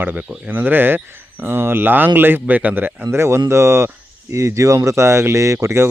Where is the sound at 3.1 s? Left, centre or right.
Right.